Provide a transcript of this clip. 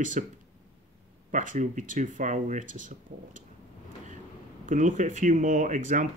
Battery would be too far away to support. I'm going to look at a few more examples.